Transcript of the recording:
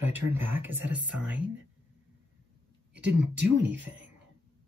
I turn back? Is that a sign? It didn't do anything.